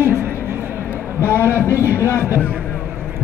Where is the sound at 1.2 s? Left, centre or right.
Left.